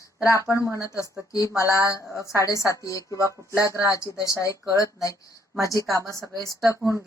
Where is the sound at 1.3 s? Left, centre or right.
Left.